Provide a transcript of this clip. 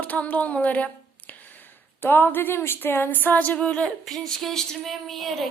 Ortamda olmaları. Doğal dediğim işte yani sadece böyle pirinç geliştirmeye mi yiyerek.